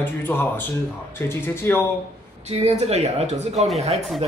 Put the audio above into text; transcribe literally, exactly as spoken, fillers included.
继续做好老师，好，切记切记哦。今天这个养了九只狗女孩子的。